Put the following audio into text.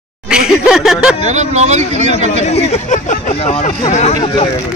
Blogger ही clear कर सकती।